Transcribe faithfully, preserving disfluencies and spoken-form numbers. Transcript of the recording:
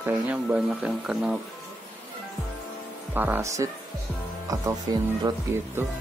Kayaknya banyak yang kena parasit atau fin rot gitu.